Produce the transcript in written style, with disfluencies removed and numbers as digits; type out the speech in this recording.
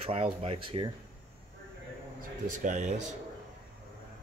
Trials bikes here. That's what this guy is.